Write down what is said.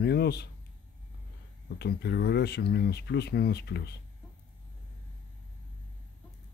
Минус. Потом переворачиваем минус, плюс, минус, плюс.